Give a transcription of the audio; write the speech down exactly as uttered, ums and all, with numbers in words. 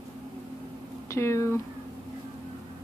Two.